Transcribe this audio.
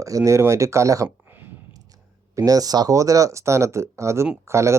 എന്നിവരുമായിട്ട് കലഹം. പിന്നെ സഹോദര സ്ഥാനത്ത് അതും കലഹ.